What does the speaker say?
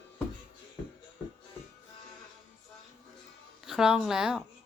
คล่องแล้ว